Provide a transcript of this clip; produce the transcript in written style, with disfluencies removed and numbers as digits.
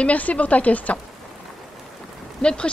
Et merci pour ta question. Notre